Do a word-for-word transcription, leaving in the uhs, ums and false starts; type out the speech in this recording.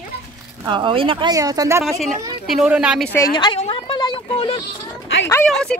Oo, uwi na kayo. Sanda mga sin- tinuro namin sa inyo. Ay, oo nga pala yung color. Ay, ay, oo, si